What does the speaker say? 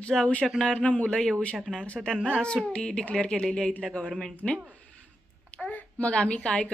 जाऊ शकणार ना मुलं येऊ शकणार. सो त्यांना आज सुट्टी डिक्लेअर केलेली आहे इथल्या गव्हर्नमेंटने. मग आम्ही काय